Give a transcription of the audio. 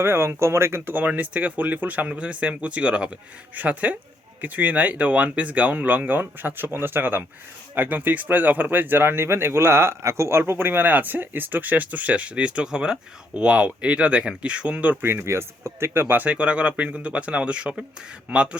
এবং কোমরে কিন্তু কোমরের নিচ থেকে ফুললি ফুল, সামনে পিছনে সেম কুচি করা হবে, সাথে কিছুই নাই। এটা one piece gown, long gown, 750 টাকা দাম, একদম fixed price, offer price. যারা নেবেন, এগুলা খুব অল্প পরিমাণে আছে, স্টক শেষ তো শেষ, রিস্টক হবে না। ওয়াও, এইটা দেখেন কি সুন্দর প্রিন্ট ভিউয়ার্স, প্রত্যেকটা বাছাই করা করা প্রিন্ট কিন্তু পাচ্ছেন আমাদের শপে মাত্র।